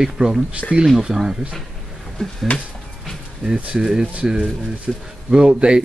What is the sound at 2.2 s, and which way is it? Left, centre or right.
Speech, centre.